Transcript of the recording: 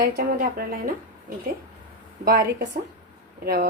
याच्यामध्ये आपल्याला आहे ना इथे बारीक असा रवा.